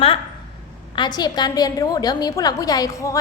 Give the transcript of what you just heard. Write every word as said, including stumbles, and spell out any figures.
มะ อาชีพการเรียนรู้ เดี๋ยวมีผู้หลักผู้ใหญ่คอย